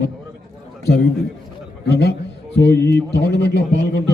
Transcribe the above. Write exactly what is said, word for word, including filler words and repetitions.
జరిగింది. సో ఈ టోర్నమెంట్ లో పాల్గొంటున్న.